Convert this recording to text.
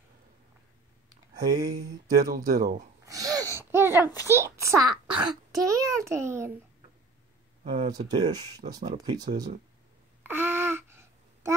Hey, diddle diddle. There's a pizza standing. It's a dish. That's not a pizza, is it?